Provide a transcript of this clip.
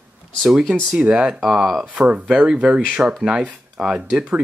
So we can see that for a very, very sharp knife, did pretty